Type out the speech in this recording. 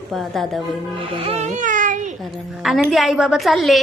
दादा वहिनी निघाले आहेत, कारण आनंदी, आई बाबा चालले.